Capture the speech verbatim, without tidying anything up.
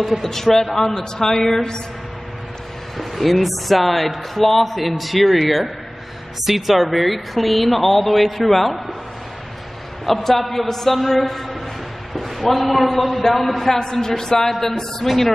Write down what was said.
Look at the tread on the tires. Inside, cloth interior. Seats are very clean all the way throughout. Up top you have a sunroof. One more look down the passenger side, then swinging around.